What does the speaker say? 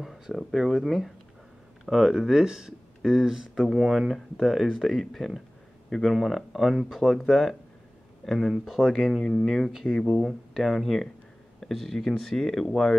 So bear with me. This is the one that is the 8-pin. You're going to want to unplug that and then plug in your new cable down here. As you can see, it wires.